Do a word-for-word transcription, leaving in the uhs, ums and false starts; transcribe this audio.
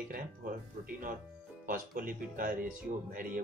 देख रहे हैं प्रोटीन और फॉस्फोलिपिड का रेशियो वेरिएबल।